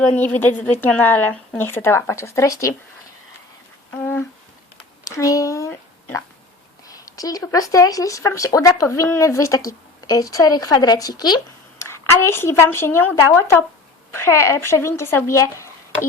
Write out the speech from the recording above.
Nie widać zbytnio, no ale nie chcę to łapać ostrości. I no. Czyli po prostu jeśli Wam się uda, powinny wyjść takie cztery kwadraciki. Ale jeśli Wam się nie udało, to przewincie sobie.